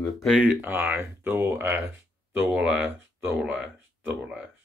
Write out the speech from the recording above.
The P I S S S S S S S.